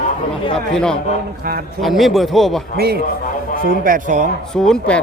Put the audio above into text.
ครับพี่น้อง อันมีเบอร์โทรป่ะ มี 082 08